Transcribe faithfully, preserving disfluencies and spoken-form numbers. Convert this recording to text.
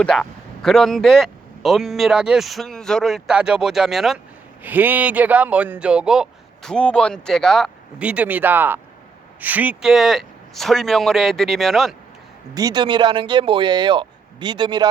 그런데 엄밀하게 순서를 따져보자면은 회개가 먼저고 두 번째가 믿음이다. 쉽게 설명을 해드리면은 믿음이라는 게 뭐예요? 믿음이라는